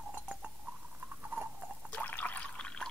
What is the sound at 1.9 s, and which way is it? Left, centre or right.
Water, left.